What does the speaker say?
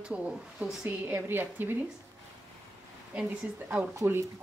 To see every activities. And this is our